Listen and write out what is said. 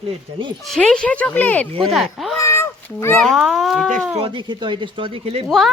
জানিস? সেই সেই চকলেট কোথায়? এটা স্ট্র দিয়ে খেতে হয়, এটা স্ট্র দিয়ে খেলে।